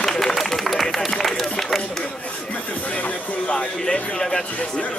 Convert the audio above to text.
C'è della solidarietà in questo che non è facile. I ragazzi del servizio.